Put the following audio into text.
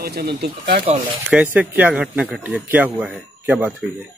कैसे क्या घटना घटी है, क्या हुआ है, क्या बात हुई है?